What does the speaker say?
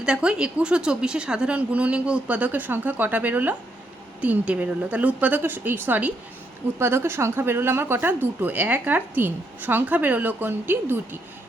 দেখো 21 ও 24-এ সাধারণ গুণনীয়ক বা উৎপাদকের সংখ্যা কটা বেরোলো? তিনটে বেরোলো। তাহলে উৎপাদকের সংখ্যা বেরোলো আমার কটা? দুটো, 1 আর 3। সংখ্যা বেরোলো কোনটি? দুটি।